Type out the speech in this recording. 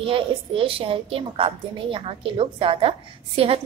है, इसलिए शहर के मुकाबले में यहाँ के लोग ज़्यादा सेहत।